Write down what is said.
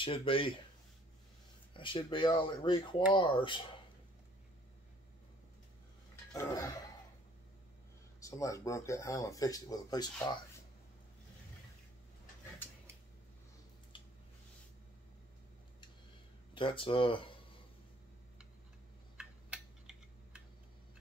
That should be all it requires. Somebody's broke that handle and fixed it with a piece of pipe. That's